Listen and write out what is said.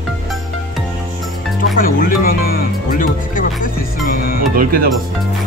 저까지 올리면은 올리고 티켓을 뺄 수 있으면은. 넓게 잡았어.